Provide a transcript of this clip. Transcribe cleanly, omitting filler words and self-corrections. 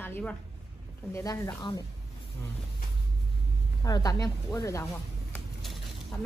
里边，这内胆是这样的。它是单面裤，这家伙。单面。